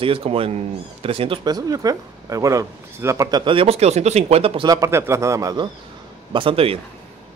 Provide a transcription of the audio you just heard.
Sigues como en 300 pesos, yo creo. Bueno, es la parte de atrás. Digamos que 250 por ser la parte de atrás nada más, ¿no? Bastante bien.